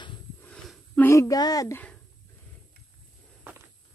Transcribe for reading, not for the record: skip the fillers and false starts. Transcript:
My God.